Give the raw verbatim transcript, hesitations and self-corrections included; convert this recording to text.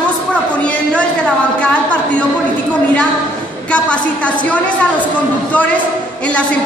Estamos proponiendo desde la bancada del partido político Mira capacitaciones a los conductores en las